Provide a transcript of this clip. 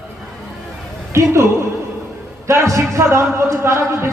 কিন্তু যারা শিক্ষা দান করছে তারা কি?